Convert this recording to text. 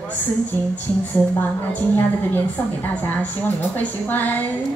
孙情青春梦》。那今天要在这边送给大家，希望你们会喜欢。